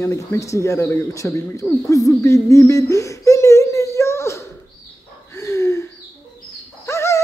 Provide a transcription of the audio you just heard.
Yana gitmek için yer arıyor, uçabilmek için. O kuzu benim. Hele hele ya.